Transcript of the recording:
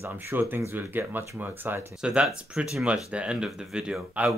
I'm sure things will get much more exciting. So that's pretty much the end of the video. I